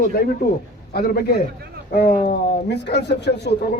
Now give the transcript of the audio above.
ದಯವಿಟ್ಟು ಅದ್ರ ಬಗ್ಗೆ ಮಿಸ್ಕನ್ಸೆಪ್ಷನ್ಸ್ ತಗೊಂಡು.